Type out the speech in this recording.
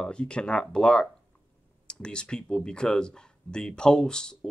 He cannot block these people because the posts